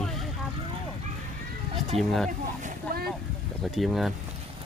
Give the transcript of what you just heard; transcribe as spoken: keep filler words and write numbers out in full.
ทีมงาน กับทีมงาน